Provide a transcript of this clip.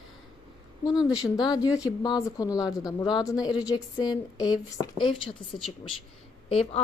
Bunun dışında diyor ki bazı konularda da muradına ereceksin. Ev çatısı çıkmış. Ev.